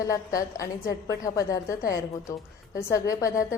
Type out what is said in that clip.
लागतात आणि झटपट हा पदार्थ तयार होतो. तर सगळे पदार्थ.